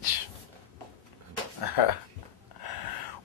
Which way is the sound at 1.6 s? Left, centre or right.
Left.